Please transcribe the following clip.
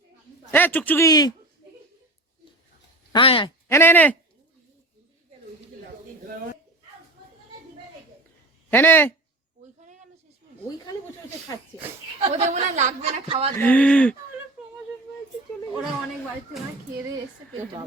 এ চুকচুকি, হ্যাঁ হ্যাঁ, এনে এনে এনে। ওইখানে বসে বসে খাচ্ছে। ওদের মনে হয় লাগবে না খাবার দাবার। ওরা অনেক বাড়িতে মানে খেয়ে দিয়ে এসছে, পেটটা।